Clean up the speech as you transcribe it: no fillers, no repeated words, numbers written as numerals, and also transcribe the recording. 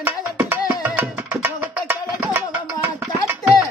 நேரத்திலே முகத்தை கழக முகமா காட்டு.